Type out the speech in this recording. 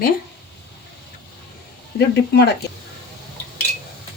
ಇದು ಡಿಪ್ ಮಾಡೋಕ್ಕೆ.